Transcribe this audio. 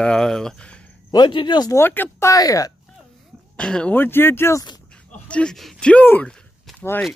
Would you just look at that? Would you just, dude, like.